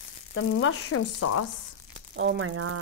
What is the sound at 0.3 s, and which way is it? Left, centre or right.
Speech, left.